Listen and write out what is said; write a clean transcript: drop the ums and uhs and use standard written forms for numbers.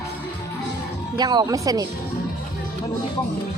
ยังออกไม่สนิท ไม่รู้ในกล้องจะมี